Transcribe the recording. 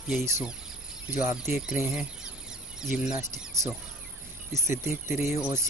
यही शो जो आप देख रहे हैं, जिम्नास्टिक शो, इससे देखते रहिए और।